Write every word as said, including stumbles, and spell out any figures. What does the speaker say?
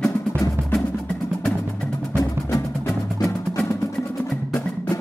(no speech)